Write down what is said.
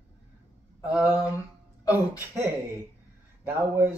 Okay. That was